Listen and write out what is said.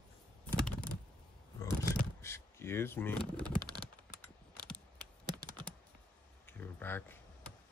Oops, excuse me. Okay, we're back.